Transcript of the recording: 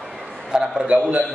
Karena pergaulan.